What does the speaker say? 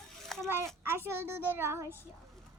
তোমার আসল দুধের রহস্য।